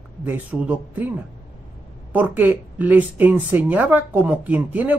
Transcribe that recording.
De su doctrina, porque les enseñaba como quien tiene.